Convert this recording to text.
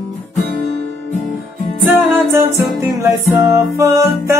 जहाँ जान्छौ तिमीलाई सफलता।